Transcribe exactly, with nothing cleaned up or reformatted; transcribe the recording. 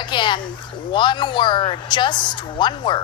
Again, one word, just one word.